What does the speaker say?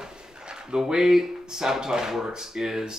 The way sabotage works is